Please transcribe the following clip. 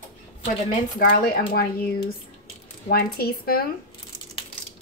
For the minced garlic, I'm going to use 1 teaspoon.